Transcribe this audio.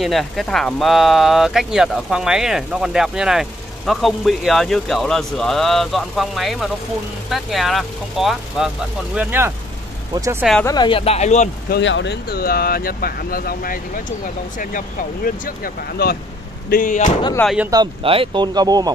Nhìn này, cái thảm cách nhiệt ở khoang máy này nó còn đẹp như này. Nó không bị như kiểu là rửa dọn khoang máy mà nó phun tét nhòe ra, không có. Vâng, vẫn còn nguyên nhá. Một chiếc xe rất là hiện đại luôn, thương hiệu đến từ Nhật Bản, và dòng này thì nói chung là dòng xe nhập khẩu nguyên chiếc Nhật Bản rồi. Đi rất là yên tâm. Đấy, tôn cabo mỏng.